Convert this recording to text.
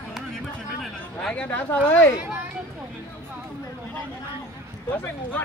Đấy, anh em đá sao đây?